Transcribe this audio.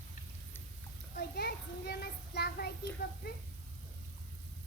ওইটা চিংড়ি মাছ লাফায় কিভাবে?